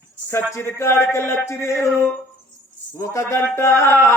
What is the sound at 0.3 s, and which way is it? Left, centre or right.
Speech, left.